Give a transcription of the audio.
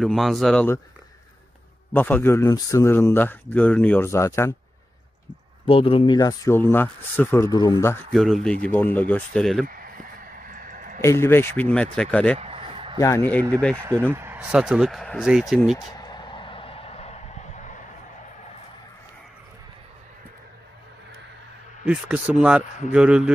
Manzaralı Bafa Gölü'nün sınırında görünüyor zaten. Bodrum Milas yoluna sıfır durumda görüldüğü gibi, onu da gösterelim. 55 bin metrekare, yani 55 dönüm satılık zeytinlik. Üst kısımlar görüldüğü